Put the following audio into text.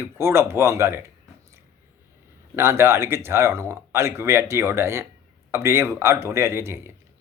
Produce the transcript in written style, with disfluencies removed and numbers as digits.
கூட போவாங்காரு. நான் அந்த அழுக்கு சாரணும், அழுக்கு வேட்டியோட அப்படியே ஆட்டோட ஏறிட்டு.